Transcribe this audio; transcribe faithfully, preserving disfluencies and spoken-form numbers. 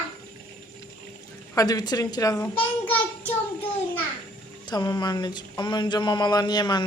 Hadi bitirin kirazı. Ben kaçacağım duyna. Tamam anneciğim. Ama önce mamalarını yemen.